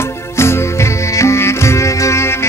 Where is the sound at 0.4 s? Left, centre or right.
Left.